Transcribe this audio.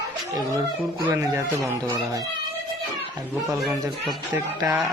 এগুলোর কুরকুরানি যাতে বন্ধ করা হয়। আর গোপালগঞ্জের প্রত্যেকটা